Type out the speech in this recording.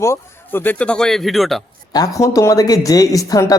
তো দেখতে থাকো এই ভিডিওটা। এখন তোমাদেরকে যে স্থানটা